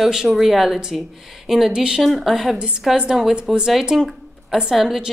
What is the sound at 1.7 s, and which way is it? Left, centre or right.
Speech, centre.